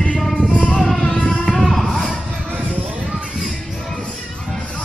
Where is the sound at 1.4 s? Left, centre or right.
Centre.